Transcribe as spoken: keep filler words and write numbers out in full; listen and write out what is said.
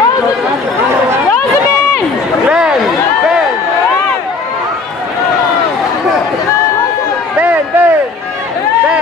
Rosamond! Ben! Ben! Ben! Ben!